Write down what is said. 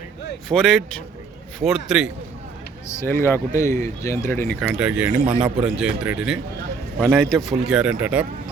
4843. Sale కాకుంటే ఈ జయంత్ రెడ్డిని కాంటాక్ట్ చేయండి, మన్నాపురం జయంత్ రెడ్డిని. పని అయితే ఫుల్ గ్యారెంటీ అట.